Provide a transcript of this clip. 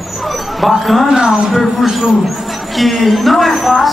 Bacana, um percurso que não é fácil.